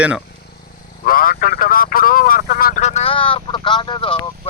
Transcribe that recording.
బాగుంటుంది కదా అప్పుడు వర్షం అంటుకునే అప్పుడు కాలేదు.